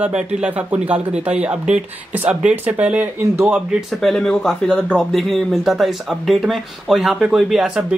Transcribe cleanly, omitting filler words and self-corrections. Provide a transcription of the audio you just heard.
Battery life आपको निकाल कर देता है ये अपडेट। इस अपडेट से पहले, इन दो अपडेट से पहले मेरे को काफ़ी ज़्यादा ड्रॉप देखने को मिलता था इस अपडेट में, और यहाँ पे कोई भी ऐसा बिग